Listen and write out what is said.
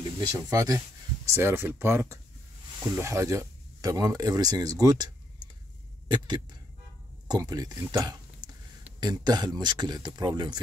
ال ignition فاتح، السيارة في ال park، كل حاجة تمام، everything is good. اكتب complete، انتهى المشكلة، the problem.